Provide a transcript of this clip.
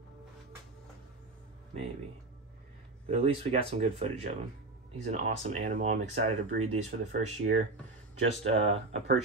Maybe. But at least we got some good footage of him. He's an awesome animal. I'm excited to breed these for the first year. Just a purchase.